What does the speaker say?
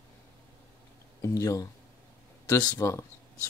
Und ja, das war's